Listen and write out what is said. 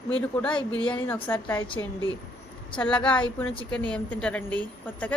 మీరు కూడా ఈ బిర్యానీని ఒకసారి ట్రై చేయండి. చల్లగా అయిపోయిన చికెన్ ఏం తింటారండి? కొత్తగా.